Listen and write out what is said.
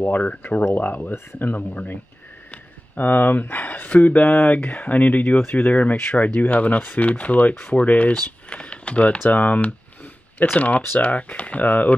Water to roll out with in the morning. Food bag, I need to go through there and make sure I do have enough food for like 4 days. But it's an Opsak.